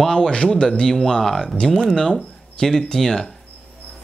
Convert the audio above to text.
Com a ajuda de um anão que ele tinha.